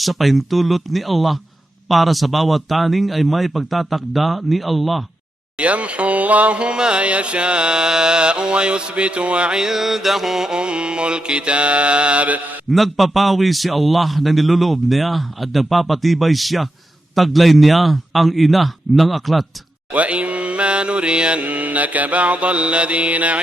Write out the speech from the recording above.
Sa pahintulot ni Allah, para sa bawat taning ay may pagtatakda ni Allah. يمحو الله ما يشاء ويثبت وعنده أم الكتاب. Nagpapawi si Allah ng niloloob niya at nagpapatibay siya. Taglay niya ang ina ng aklat. وإما نرينك بعض الذي.